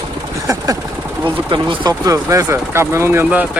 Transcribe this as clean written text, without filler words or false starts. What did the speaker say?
Bulduklarımızı topluyoruz. Neyse, kamyonun yanında.